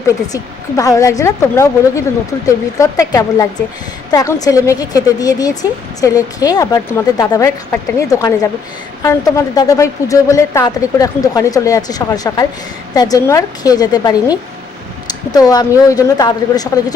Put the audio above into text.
পেতেছি, খুব ভালো লাগছে না? তোমরাও বলো কিন্তু নতুন টেবিল ক্লথটা কেমন লাগছে। তো এখন ছেলে মেয়েকে খেতে দিয়ে দিয়েছি, ছেলে খেয়ে আবার তোমাদের দাদাভাইয়ের খাবারটা নিয়ে দোকানে যাবে, কারণ তোমাদের দাদাভাই পুজো বলে তাড়াতাড়ি করে এখন দোকানে চলে যাচ্ছে সকাল সকাল, তার জন্য আর খেয়ে যেতে পারিনি। তো আমিও ওই জন্য তাড়াতাড়ি করে সকালে কিছু।